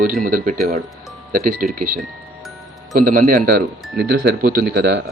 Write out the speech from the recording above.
రోజును మొదలుపెట్టేవాడు. That is dedication. కొంతమంది అంటారు, నిద్ర సరిపోతుంది కదా.